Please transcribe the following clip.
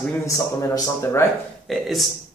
Green supplement or something, right? It's